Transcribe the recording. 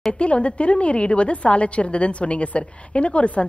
நெத்தியில வந்து திருநீர் இடுவது சாலச் சிறந்ததுன்னு சொன்னீங்க சார். எனக்கு ஒரு